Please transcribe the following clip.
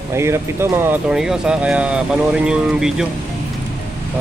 Mahirap ito mga katornikals ha, kaya panoorin yung video.